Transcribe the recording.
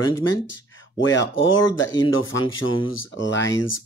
Arrangement where all the indoor functions lines.